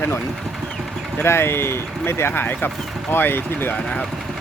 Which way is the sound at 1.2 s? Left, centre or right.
Left.